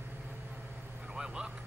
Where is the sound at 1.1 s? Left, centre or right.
Centre.